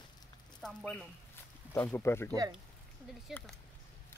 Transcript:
Tan bueno. Están súper ricos. ¿Quieren? Delicioso.